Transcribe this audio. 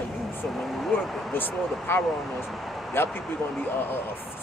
You. So when the Lord bestow the power on us, y'all people are going to be.